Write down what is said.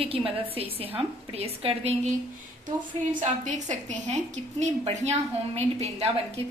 की मदद से इसे हम प्रेस कर देंगे। तो फ्रेंड्स, आप देख सकते हैं कितनी बढ़िया होममेड पेंडा बनके।